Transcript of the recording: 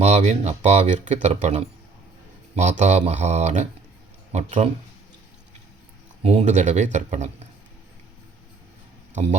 அம்மாவின் அப்பாவிற்கு தர்ப்பணம். மாதா மகான மற்றும் 3 தடவை தர்ப்பணம். அம்மா.